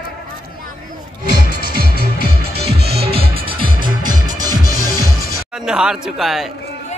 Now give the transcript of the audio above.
हार चुका है।